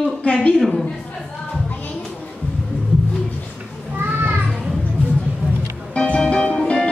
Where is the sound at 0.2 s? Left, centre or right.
Left.